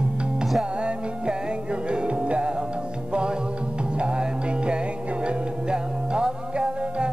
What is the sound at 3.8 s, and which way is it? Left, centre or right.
Music, right.